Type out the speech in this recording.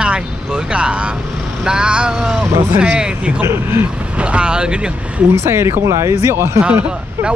Với cả đã uống xe thì không cái gì? Uống xe thì không lái rượu à? Đã.